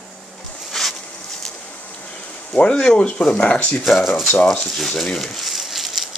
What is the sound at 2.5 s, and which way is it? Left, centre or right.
Speech, centre.